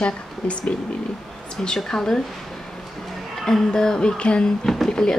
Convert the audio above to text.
Check this really, really special color, and we can quickly.